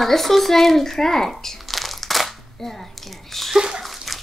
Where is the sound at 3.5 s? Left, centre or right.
Centre.